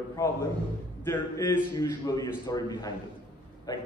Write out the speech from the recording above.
Problem, there is usually a story behind it. Like